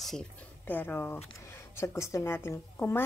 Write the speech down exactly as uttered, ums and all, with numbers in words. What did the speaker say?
Pero sa gusto natin kumain,